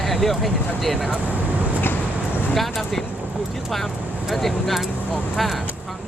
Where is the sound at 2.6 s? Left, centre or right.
Centre.